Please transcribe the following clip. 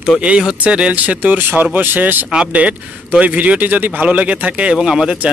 তো এই হচ্ছে রেল সেতুর সর্বশেষ আপডেট। তো এই ভিডিওটি যদি ভালো লেগে থাকে এবং আমাদের